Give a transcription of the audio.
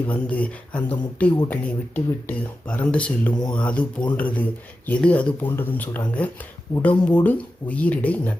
வந்து அந்த முட்டை ஓட்டினை விட்டுவிட்டு பறந்து செல்லுமோ அது போன்றது. எது அது போன்றதுன்னு சொல்கிறாங்க? உடம்போடு உயிரிடை.